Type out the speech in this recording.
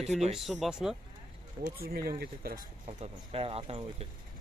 Төлейміз сол басына? 30 миллион кетеді расход қалтадан. Бәрі атаң өтеді.